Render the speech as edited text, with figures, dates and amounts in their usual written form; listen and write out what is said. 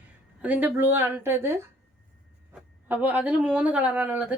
അതിന്റെ ബ്ലൂ ആണ് കേട്ടോ ഇത്. അപ്പോൾ അതിൽ മൂന്ന് കളറാണുള്ളത്.